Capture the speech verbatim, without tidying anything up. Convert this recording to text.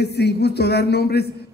Es injusto dar nombres.